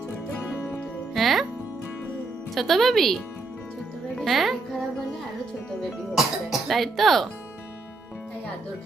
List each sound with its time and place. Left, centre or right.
0.3 s music: left
1.1 s music: centre
2.6 s speech: centre
6.1 s speech: centre